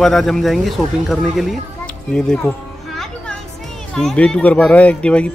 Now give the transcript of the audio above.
बाद आज हम जाएंगे शॉपिंग करने के लिए। ये देखो बेटू कर पा रहा है एक्टिवा की।